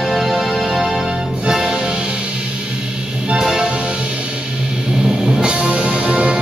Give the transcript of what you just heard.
(no speech)